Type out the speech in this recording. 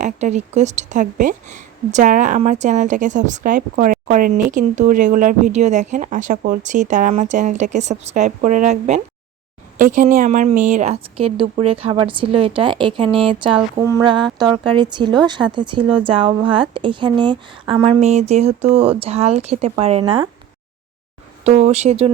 একটা রিকোয়েস্ট থাকবে, যারা আমার চ্যানেলটাকে সাবস্ক্রাইব করেননি কিন্তু রেগুলার ভিডিও দেখেন, আশা করছি তারা আমার চ্যানেলটাকে সাবস্ক্রাইব করে রাখবেন। এখানে আমার মেয়ের আজকের দুপুরে খাবার ছিল এটা। এখানে চাল কুমড়া তরকারি ছিল, সাথে ছিল জাউ ভাত। এখানে আমার মেয়ে যেহেতু ঝাল খেতে পারে না, তো সেজন্য।